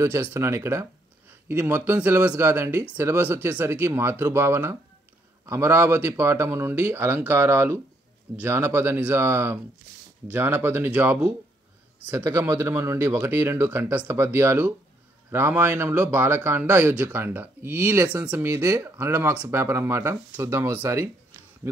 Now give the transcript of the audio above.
చేస్తున్నాను ఇక్కడ. ఇది మొత్తం సిలబస్ కాదండి. సిలబస్ వచ్చేసరికి మాతృభావన, అమరావతి పాఠము నుండి అలంకారాలు, జానపద నిజాబు, శతక మధురిమ నుండి 1, 2 కంఠస్థ పద్యాలు, రామాయణంలో బాలకాండ, అయోధ్యకాండ, ఈ లెసన్స్ మీదే 100 మార్క్స్ పేపర్ అన్నమాట. చూద్దాం ఒకసారి.